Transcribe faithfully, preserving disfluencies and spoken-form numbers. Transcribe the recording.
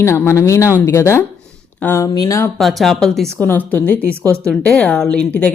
మీనా, మన మీనా ఉంది కదా, మీనా చేపలు తీసుకొని వస్తుంది. తీసుకొస్తుంటే వాళ్ళ ఇంటి దగ్గర.